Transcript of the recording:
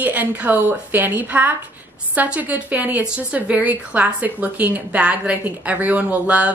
& Co. Fanny Pack. Such a good fanny. It's just a very classic looking bag that I think everyone will love.